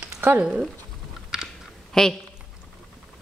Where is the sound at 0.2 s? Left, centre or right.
Right.